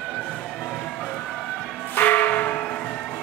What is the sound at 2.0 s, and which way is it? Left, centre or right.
Church bell, left.